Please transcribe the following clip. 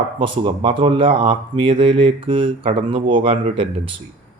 ആത്മസുഖം മാത്രമല്ല, ആത്മീയതയിലേക്ക് കടന്നു പോകാനൊരു ടെൻഡൻസി.